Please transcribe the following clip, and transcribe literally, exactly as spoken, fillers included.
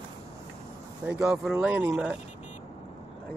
Thank God for the landing mat. I